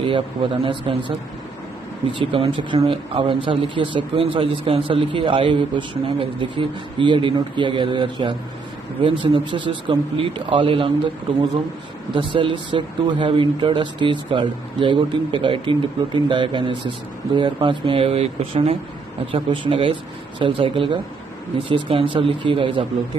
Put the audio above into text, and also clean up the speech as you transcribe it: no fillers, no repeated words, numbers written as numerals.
ये आपको बताना है इसका आंसर। नीचे कमेंट सेक्शन में आप आंसर लिखिए, सीक्वेंस वाइज इसका आंसर लिखिए। आए हुए क्वेश्चन है गाइस, देखिए ईयर डिनोट किया गया 2004। When synapsis is complete all along the chromosome, the cell is said to have entered a stage called zygotene, pachytene, diplotene, diakinesis. 2005 में आया हुआ एक क्वेश्चन है, अच्छा क्वेश्चन है guys cell cycle का। नीचे इसका आंसर लिखिए गाइस आप लोग।